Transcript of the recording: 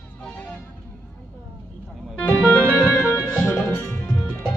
শোনো।